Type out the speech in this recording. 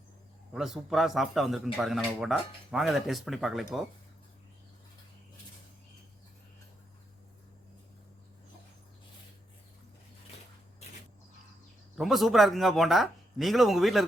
எவ்வளோ சூப்பராக சாஃப்டாக வந்திருக்குன்னு பாருங்கள் நம்ம போண்டா. வாங்க அதை டேஸ்ட் பண்ணி பார்க்கலாம். இப்போது ரொம்ப சூப்பராக இருக்குங்க போண்டா. நீங்களும் உங்கள் வீட்டில்.